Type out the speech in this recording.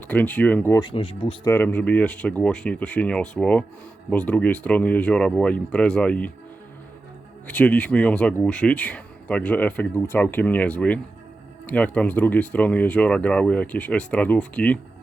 Odkręciłem głośność boosterem, żeby jeszcze głośniej to się niosło, bo z drugiej strony jeziora była impreza i chcieliśmy ją zagłuszyć, także efekt był całkiem niezły. Jak tam z drugiej strony jeziora grały jakieś estradówki.